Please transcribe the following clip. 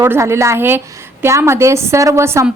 झालेला आहे. त्यामध्ये सर्व.